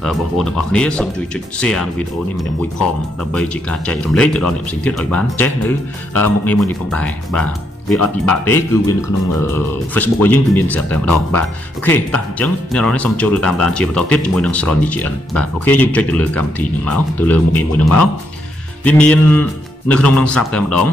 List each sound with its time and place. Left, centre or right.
0.0 s speech: centre
3.3 s speech: centre
9.9 s speech: centre
18.9 s speech: centre